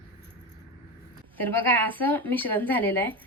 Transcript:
तर बघा असं मिश्रण झालेलं आहे.